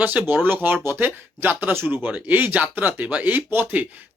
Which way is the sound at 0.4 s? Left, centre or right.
Right.